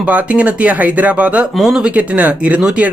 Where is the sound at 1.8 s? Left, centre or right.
Right.